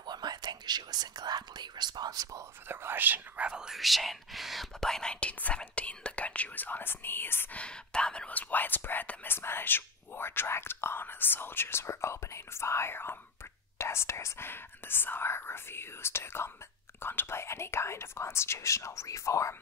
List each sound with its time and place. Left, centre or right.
0.0 s speech: right
2.7 s speech: right; by 7.4 s left
7.5 s speech: centre; by 19.5 s left